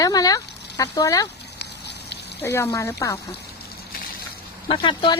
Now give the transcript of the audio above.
มาแล้วขัดตัวแล้ว จะยอมมาหรือเปล่าคะ มาขัดตัว